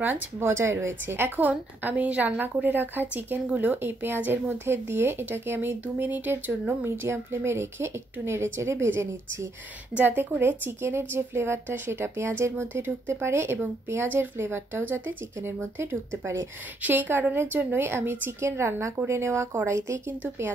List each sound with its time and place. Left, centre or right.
0.0 s a woman's voice: right
16.8 s speech: right